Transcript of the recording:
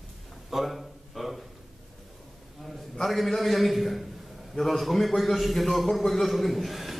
Τώρα. Άρα και μιλάμε για Μύτικα. Για το νοσοκομείο που έχει δώσει, για το χώρο που έχει δώσει ο Δήμος.